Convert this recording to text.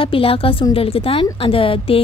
பிலாக்கா சுண்டலுக்கு தான் அந்த.